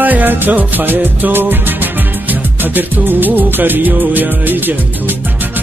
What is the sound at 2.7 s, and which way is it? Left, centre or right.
Music, right.